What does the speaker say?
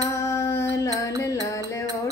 लाल लाल।